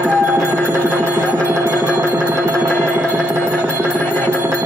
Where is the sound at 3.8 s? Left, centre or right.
Left.